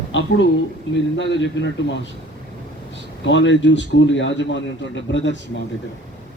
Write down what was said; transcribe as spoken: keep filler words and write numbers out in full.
అప్పుడు మీరు ఇందాక చెప్పినట్టు మా కాలేజు, స్కూల్ యాజమాన్యంతో, అంటే బ్రదర్స్ మా దగ్గర.